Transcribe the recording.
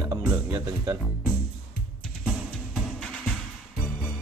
Âm lượng cho từng kênh.